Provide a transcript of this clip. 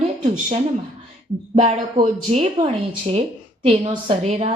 ટ્યુશનમાં બાળકો જે ભણે છે તેનો સરેરાશ.